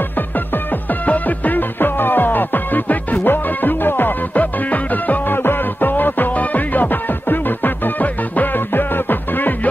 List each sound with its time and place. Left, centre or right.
1.0 s music: left
4.4 s music: left